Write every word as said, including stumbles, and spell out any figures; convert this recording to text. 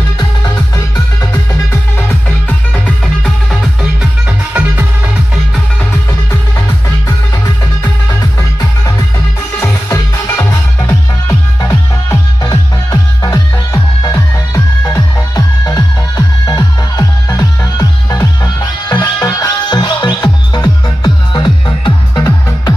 (no speech)